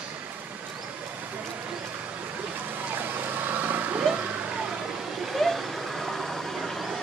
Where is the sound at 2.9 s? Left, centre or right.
Right.